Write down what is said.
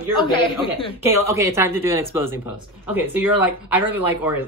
You're big. Okay, Kayla, okay, time to do an exposing post. Okay, so you're like, I don't even like Oreos.